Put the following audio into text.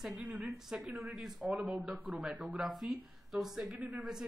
Second unit is all about the chromatography. तो second unit में से